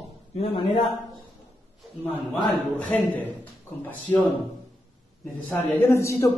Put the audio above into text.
De una manera manual, urgente, con pasión, necesaria. Yo necesito